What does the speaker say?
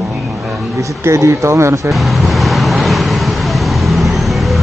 Ayan, visit kayo dito, meron sila.